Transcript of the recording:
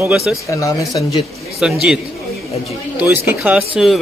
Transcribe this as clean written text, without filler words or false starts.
होगा सर? इसका नाम है संजीत। संजीत। हाँ जी। तो इसकी खास